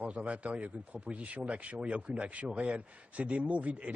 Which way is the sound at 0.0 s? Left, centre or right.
Right.